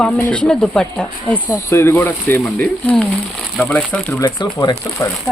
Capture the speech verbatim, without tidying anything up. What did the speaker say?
Combination dupatta, yes sir. So ఇది కూడా same అండి, double X L, triple X L, four X L, five.